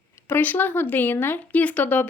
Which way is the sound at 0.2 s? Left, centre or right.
Left.